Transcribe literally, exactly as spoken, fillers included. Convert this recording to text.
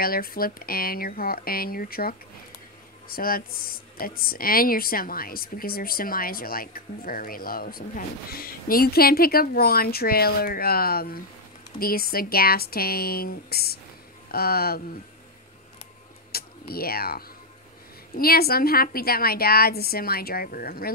Trailer flip and your car and your truck. So that's that's and your semis, because their semis are like very low sometimes. Now you can pick up Ron trailer, um, these the gas tanks, um, yeah. And yes, I'm happy that my dad's a semi driver. I'm really